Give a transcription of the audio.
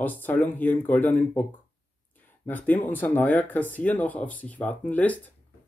Auszahlung hier im Goldenen Bock. Nachdem unser neuer Kassier noch auf sich warten lässt,